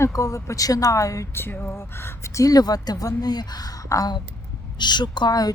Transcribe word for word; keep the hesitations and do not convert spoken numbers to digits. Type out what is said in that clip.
Коли починають е, втілювати, вони шукають.